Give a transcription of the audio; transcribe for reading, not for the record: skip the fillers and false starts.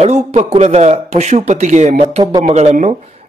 ಅಳೂಪ ಕುಲದ ಪಶುಪತಿಗೆ ಮತ್ತೊಬ್ಬ ಮಗಳನ್ನು,